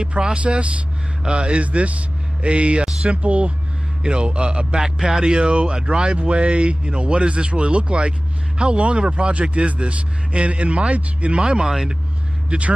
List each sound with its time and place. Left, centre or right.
0.0 s speech: right
1.6 s a man's voice: right
4.7 s speech: centre
5.2 s speech: right
9.3 s a man's voice: right
11.3 s speech: right
12.4 s speech: right